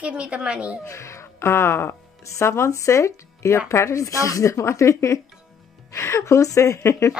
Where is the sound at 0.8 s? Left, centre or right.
Left.